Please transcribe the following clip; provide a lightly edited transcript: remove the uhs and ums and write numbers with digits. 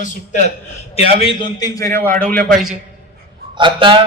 सुटतात त्यावेळी 2-3 फेऱ्या वाढवल्या पाहिजे. आता.